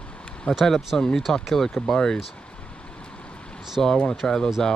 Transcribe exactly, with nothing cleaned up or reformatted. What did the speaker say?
I tied up some Utah Killer Kabaris, so I want to try those out.